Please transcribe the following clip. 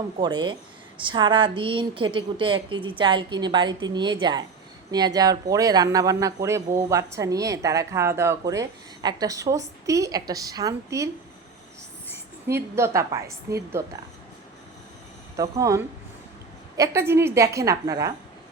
করে সারা দিন খেটে খুটে 1 কেজি চাল কিনে বাড়িতে নিয়ে যায়। নিয়ে যাওয়ার পরে রান্নাবান্না করে বউ বাচ্চা নিয়ে তারা খাওয়া দাওয়া করে একটা স্বস্তি, একটা শান্তির স্নিগ্ধতা পায়, স্নিগ্ধতা। তখন একটা জিনিস দেখেন আপনারা।